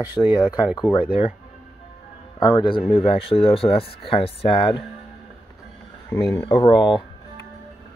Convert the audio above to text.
Actually, kind of cool right there. Armor doesn't move actually though, so that's kind of sad. I mean, overall,